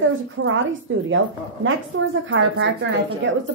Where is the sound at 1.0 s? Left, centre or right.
Right.